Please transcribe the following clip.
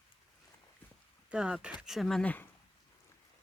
Так, це в мене.